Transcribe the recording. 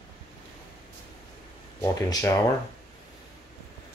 Walk-in shower.